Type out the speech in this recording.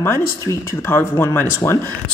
Minus 3 to the power of 1 minus 1.